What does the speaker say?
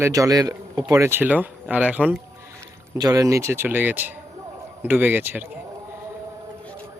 জলের উপরে ছিল আর এখন জলের নিচে চলে গেছে, ডুবে গেছে আর কি।